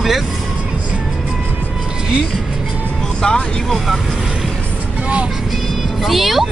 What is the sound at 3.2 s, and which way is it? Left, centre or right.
Speech, centre.